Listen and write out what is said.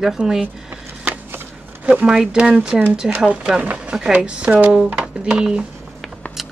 Definitely put my dent in to help them. Okay, so the